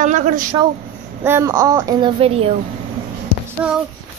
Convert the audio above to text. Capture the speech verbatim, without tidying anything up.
I'm not gonna show them all in the video. So.